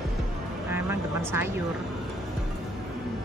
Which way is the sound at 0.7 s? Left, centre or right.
Centre.